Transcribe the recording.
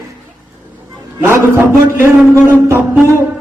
నాకు సపోర్ట్ లేదనుకోవడం తప్పు.